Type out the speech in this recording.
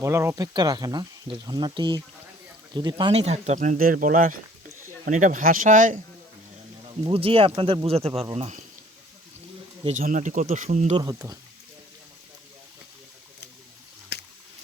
বলার অপেক্ষা রাখে না যে ঝর্ণাটি যদি পানি থাকতো, আপনাদের বলার মানে এটা ভাষায় বুঝিয়ে আপনাদের বোঝাতে পারবো না যে ঝর্ণাটি কত সুন্দর হতো।